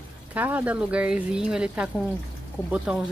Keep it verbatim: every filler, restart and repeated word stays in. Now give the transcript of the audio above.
Cada lugarzinho ele tá com, com o botãozinho.